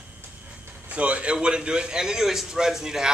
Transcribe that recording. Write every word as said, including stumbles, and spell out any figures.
So it wouldn't do it. And anyways, threads need to have.